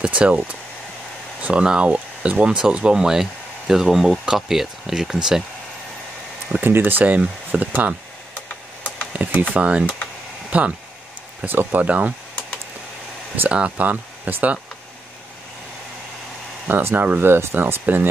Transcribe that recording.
The tilt. So now, as one tilts one way, the other one will copy it, as you can see. We can do the same for the pan. If you find pan, press up or down, press R pan, press that, and that's now reversed and it'll spin in the